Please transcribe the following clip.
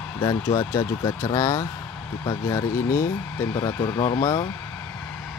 Dan cuaca juga cerah di pagi hari ini, temperatur normal.